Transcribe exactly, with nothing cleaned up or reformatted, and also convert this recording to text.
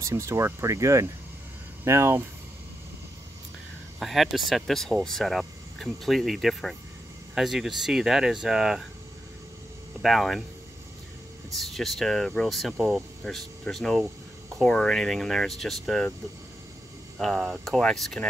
Seems to work pretty good. Now, I had to set this whole setup completely different. As you can see, that is a, a balun. It's just a real simple, there's there's no core or anything in there. It's just the, the uh, coax connection.